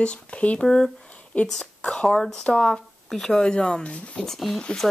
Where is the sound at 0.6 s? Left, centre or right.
Centre.